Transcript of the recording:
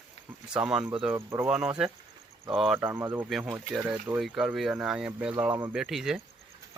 સામાન બધો ભરવાનો છે. તો અટાણમાં જો ભેહું અત્યારે દોઈ કરવી અને અહીંયા બેલાળામાં બેઠી છે.